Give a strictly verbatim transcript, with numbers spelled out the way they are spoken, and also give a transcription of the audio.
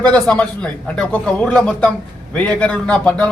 పెద్ద సమస్యలు ఉన్నాయి. అంటే ఒక్కొక్క ఊర్లో మొత్తం వెయ్యి ఎకరాలున్న పద్నాలుగు.